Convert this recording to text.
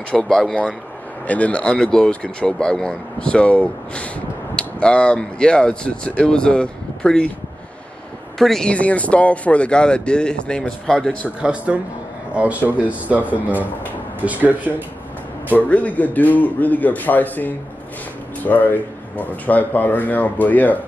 Controlled by one, and then the underglow is controlled by one. So yeah, it was a pretty easy install for the guy that did it. His name is Projects Are Custom. I'll show his stuff in the description. But really good dude, really good pricing. Sorry, I'm on a tripod right now, but yeah.